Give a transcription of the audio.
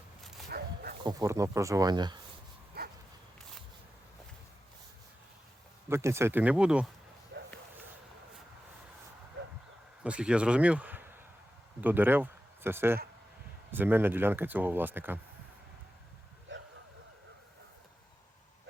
Комфортного проживання. До кінця йти не буду. Наскільки я зрозумів, до дерев це все земельна ділянка цього власника.